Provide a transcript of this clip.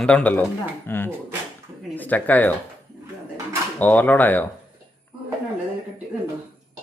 ഉണ്ടല്ലോ. സ്റ്റക്കായോ? ഓവർലോഡായോ? ഇതുണ്ടോ? ഇതിൽ കെട്ടി ഇതുണ്ടോ?